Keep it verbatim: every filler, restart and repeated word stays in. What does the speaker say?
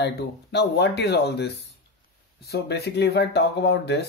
I two. Now what is all this? So basically if I talk about this,